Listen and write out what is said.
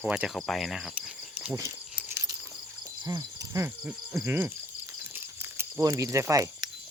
เพราะว่าจะเข้าไปนะครับ อุ้ย อื้อหือ บวนบินใส่ไฟ